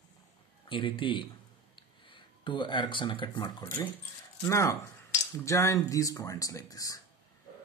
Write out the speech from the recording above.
ಈ ರೀತಿ two ಆರ್ಕ್ಸನ್ನು cut ಮಾಡಿಕೊಡ್ರಿ. ನಾವು join these points like this.